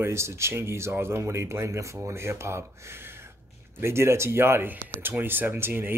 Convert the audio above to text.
The Chingies, all them, when they blamed them for running hip hop. They did that to Yachty in 2017,